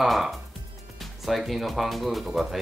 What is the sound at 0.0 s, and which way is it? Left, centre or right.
Speech, centre.